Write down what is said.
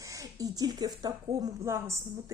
І тільки в такому благосному.